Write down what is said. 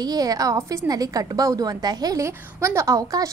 ಆಫೀಸ್ನಲ್ಲಿ ಕಟ್ಟಬಹುದು ಅಂತ ಹೇಳಿ ಒಂದು ಅವಕಾಶ.